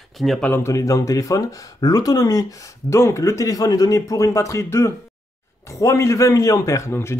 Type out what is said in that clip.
Qu'il n'y a pas dans le téléphone. L'autonomie. Donc le téléphone est donné pour une batterie de 3020 mAh. Donc j'ai